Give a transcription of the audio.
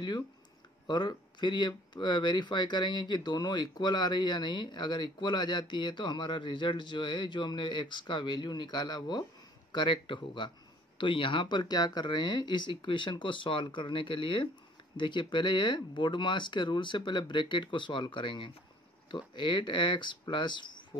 Value, और फिर ये वेरीफाई करेंगे कि दोनों इक्वल आ रही है या नहीं। अगर इक्वल आ जाती है तो हमारा रिजल्ट जो है, जो हमने x का वैल्यू निकाला वो करेक्ट होगा। तो यहाँ पर क्या कर रहे हैं, इस इक्वेशन को सॉल्व करने के लिए देखिए पहले ये बोडमास के रूल से पहले ब्रैकेट को सॉल्व करेंगे। तो 8x plus